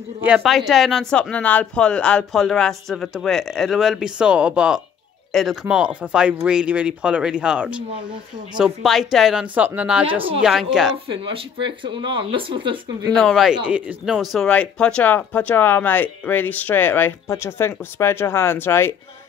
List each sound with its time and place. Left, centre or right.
0.2 s speech: centre
11.1 s speech: right
13.1 s speech: centre